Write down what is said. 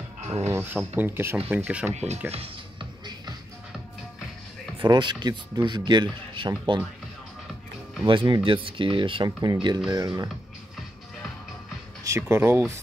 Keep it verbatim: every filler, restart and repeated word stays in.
О, шампуньки, шампуньки, шампуньки. Frosch Kids душ гель шампон. Возьму детский шампунь гель, наверное. Chicco Rolls.